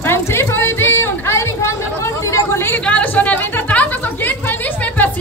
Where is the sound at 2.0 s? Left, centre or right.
Left.